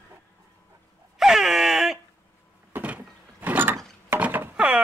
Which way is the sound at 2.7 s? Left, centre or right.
Right.